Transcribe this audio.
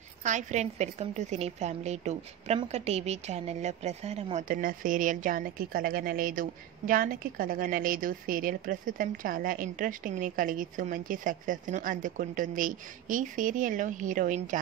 Hi friends, welcome to Cine Family 2. ప్రముఖ TV ఛానల్లో ప్రసారమవుతున్న serial Janaki కలగనలేదు. Janaki కలగనలేదు serial ప్రస్తుతం చాలా ఇంట్రెస్టింగ్ని కలిగిస్తూ మంచి సక్సెస్ను అందుకుంటుంది. ఈ సీరియల్లో హీరోయిన్.